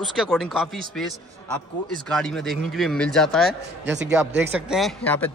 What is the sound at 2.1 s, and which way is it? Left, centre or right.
Speech, centre.